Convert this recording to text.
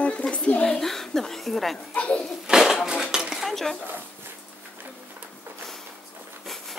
Красивая, да? Давай, играй. Enjoy.